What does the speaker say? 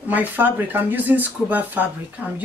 My fabric, I'm using scuba fabric. I'm